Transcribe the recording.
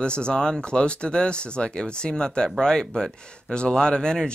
This is on close to this. It's like it would seem not that bright, but there's a lot of energy.